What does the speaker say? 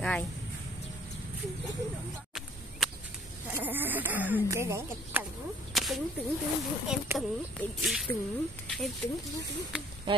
Rồi. Để cái tửng tửng tửng tửng em tửng em tửng em tửng. Rồi.